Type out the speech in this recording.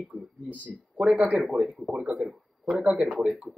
引く BC。これかけるこれ引くこれかけるこれかけるこれ引く。